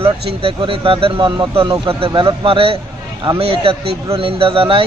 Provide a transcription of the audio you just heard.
Ballot চিন্তা করে তাদের মন মতো নৌকাতে ব্যালট মারে। আমি এটা তীব্র নিন্দা জানাই।